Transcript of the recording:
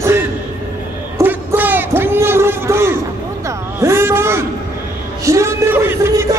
국가 폭력으로부터 해방은 실현되고 있습니까?